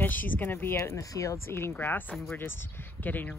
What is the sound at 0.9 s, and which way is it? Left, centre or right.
Speech, left.